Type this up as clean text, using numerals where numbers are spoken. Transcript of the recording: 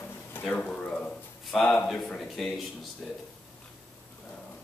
There were 5 different occasions that